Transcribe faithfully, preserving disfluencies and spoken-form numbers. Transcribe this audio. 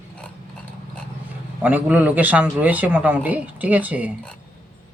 অনেকগুলো লোকেশান রয়েছে মোটামুটি, ঠিক আছে।